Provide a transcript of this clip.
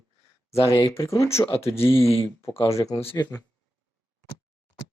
Зараз я їх прикручу, а тоді покажу, як воно світне.